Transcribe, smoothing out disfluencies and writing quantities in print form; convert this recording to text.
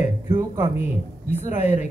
교육감이 이스라엘에게.